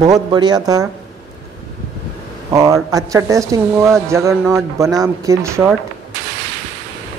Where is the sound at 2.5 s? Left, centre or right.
Centre.